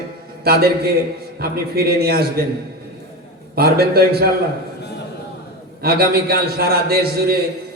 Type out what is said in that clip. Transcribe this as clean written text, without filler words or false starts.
তাদেরকে আপনি ফিরে নিয়ে আসবেন। পারবেন তো ইনশাআল্লাহ? আগামীকাল সারা দেশ জুড়ে।